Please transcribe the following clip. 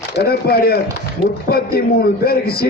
எடப்பாடியார் 33 பேருக்கு.